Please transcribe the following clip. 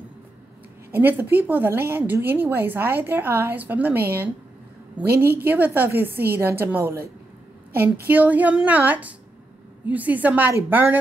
And if the people of the land do anyways hide their eyes from the man, when he giveth of his seed unto Moloch, and kill him not, you see somebody burning